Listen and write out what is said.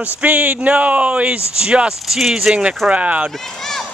Speed, no, he's just teasing the crowd.